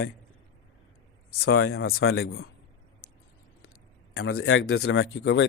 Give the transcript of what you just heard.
6, আমরা 6 লিখব। আমরা যে 1 দিয়েছিলাম 1 কী করবো?